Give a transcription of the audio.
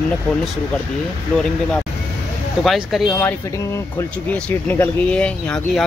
हमने खोलनी शुरू कर दी है फ्लोरिंग भी। मैं तो गाइस करीब हमारी फिटिंग खुल चुकी है, सीट निकल गई है यहाँ की।